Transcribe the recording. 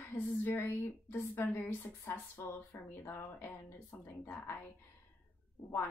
This has been very successful for me though, and it's something that I want.